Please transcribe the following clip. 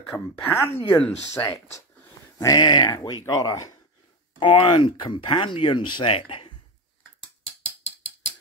Companion set. There, we got a iron companion set.